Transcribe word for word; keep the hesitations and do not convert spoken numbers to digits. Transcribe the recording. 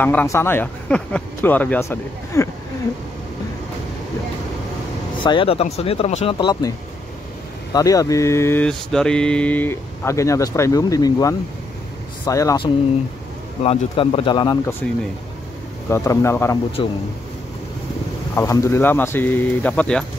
Tangerang sana ya. Luar biasa deh. Ya. Saya datang sini termasuknya telat nih. Tadi habis dari agennya Best Premium di mingguan, saya langsung melanjutkan perjalanan ke sini, ke Terminal Karangpucung. Alhamdulillah masih dapat ya.